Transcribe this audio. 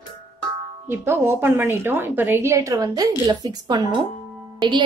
இப்போ ஓப்பன் பண்ணிட்டோம். இப்போ ரெகுலேட்டர் வந்து இதில் ஃபிக்ஸ் பண்ணணும்.